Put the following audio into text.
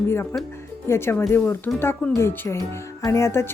आपण याच्यामध्ये वरतून टाकून घ्यायची आहे. आणि आता.